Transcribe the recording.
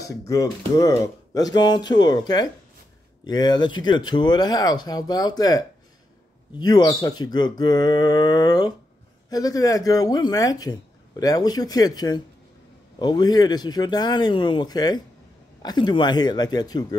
That's a good girl. Let's go on tour, okay? Yeah, let you get a tour of the house. How about that? You are such a good girl. Hey, look at that, girl. We're matching. But that was your kitchen. Over here, this is your dining room, okay? I can do my head like that too, girl.